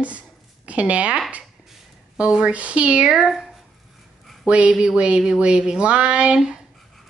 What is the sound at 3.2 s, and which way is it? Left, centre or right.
Speech, centre.